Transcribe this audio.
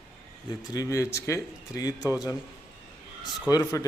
ఇది 3 BHK 3000 square feet.